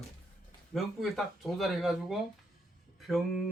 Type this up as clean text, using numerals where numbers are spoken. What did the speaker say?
명국에 딱 도달해가지고 병.